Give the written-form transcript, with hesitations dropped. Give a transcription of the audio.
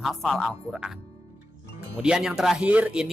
Hafal Al-Quran. Kemudian yang terakhir ini.